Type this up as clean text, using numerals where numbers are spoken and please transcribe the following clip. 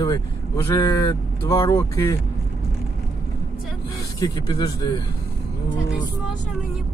Диви, вже 2 роки. Це десь, Скільки, підожди. Ну, це десь може мені.